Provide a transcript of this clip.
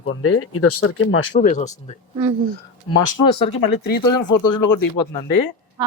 అనుకోండి, ఇది వచ్చేసరికి మష్రూ బేస్ వస్తుంది. మష్రూ వచ్చేసరికి మళ్ళీ 3000 4000 లో కూడా దిగిపోతుందండి.